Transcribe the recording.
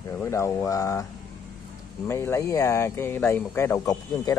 Rồi bắt đầu mới lấy cái đây một cái đầu cục với một cái.